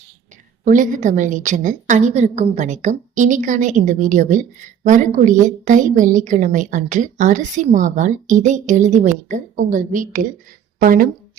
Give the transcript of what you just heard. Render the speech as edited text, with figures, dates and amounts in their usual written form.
உலக தமிழ் சேனல் அனைவருக்கும் வணக்கம். இன்னைக்கான இந்த வீடியோவில் வரக்கூடிய தை வெள்ளிக்கிழமை அன்று அரிசி மாவால் இதை எழுதி வைங்கள். உங்கள் வீட்டில் பணம்